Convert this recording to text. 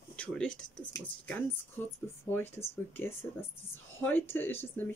Entschuldigt, das muss ich ganz kurz, bevor ich das vergesse, dass das heute ist es nämlich.